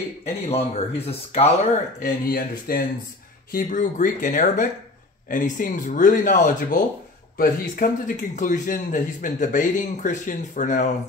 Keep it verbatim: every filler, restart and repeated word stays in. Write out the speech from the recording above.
Any longer. He's a scholar and he understands Hebrew, Greek, and Arabic, and he seems really knowledgeable, but he's come to the conclusion that he's been debating Christians for now.